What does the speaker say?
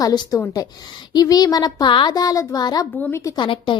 కలుస్తూ ఉంటాయి. ఇవి మన పాదాల ద్వారా భూమికి కనెక్ట్ అయి.